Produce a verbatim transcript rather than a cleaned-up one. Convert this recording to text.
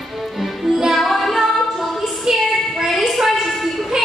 Now I know, don't be scared. Granny's right, just be prepared.